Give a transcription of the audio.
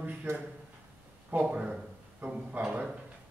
Oczywiście poprę tą uchwałę.